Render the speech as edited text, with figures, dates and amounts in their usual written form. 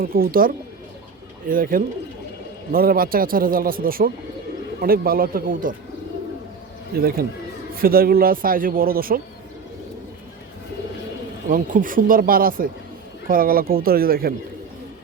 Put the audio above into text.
কবুতর। এই দেখেন নরের বাচ্চা কাচ্চা রেজাল্ট আছে দর্শক, অনেক ভালো একটা কবুতর। এই দেখেন ফেদারগুলো সাইজে বড় দর্শক, এবং খুব সুন্দর বার আছে খরা গলা কবুতর। এই যে দেখেন।